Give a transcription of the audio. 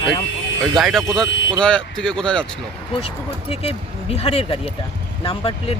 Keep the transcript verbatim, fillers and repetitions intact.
ওই গাড়িটা কোথা কোথায় থেকে কোথায় যাচ্ছিল? ঘোষপুকুর থেকে বিহারের গাড়ি এটা, নাম্বার প্লেট।